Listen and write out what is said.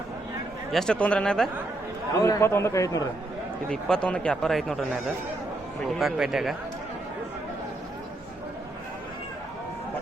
ಎಷ್ಟು ತೊಂದ್ರೆ ಅಣ್ಣ ಇದು? 21ಕ್ಕೆ ಐತೆ ನೋಡ್ರಿ. ಇದು 21ಕ್ಕೆ ವ್ಯಾಪಾರ ಐತೆ ನೋಡ್ರಿ ಅಣ್ಣ ಇದು ಗೋಕಾಕ್ ಪೇಟ್ಯಾಗ.